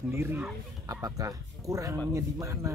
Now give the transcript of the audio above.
Sendiri, apakah kurangnya di mana.